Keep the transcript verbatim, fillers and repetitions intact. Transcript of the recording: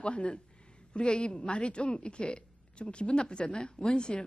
하는, 우리가 이 말이 좀 이렇게 좀 기분 나쁘잖아요. 원시.